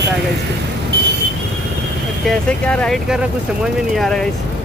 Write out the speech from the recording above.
आएगा इसको। कैसे क्या राइड कर रहा है कुछ समझ में नहीं आ रहा है।